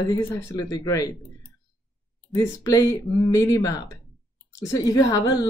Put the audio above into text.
I think it's absolutely great. Display minimap. So if you have a